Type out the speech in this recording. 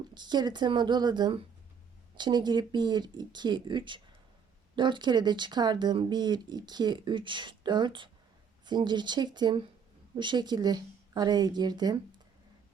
İki kere tığıma doladım. İçine girip 1, 2, 3, 4 kere de çıkardım. 1, 2, 3, 4 zincir çektim. Bu şekilde araya girdim.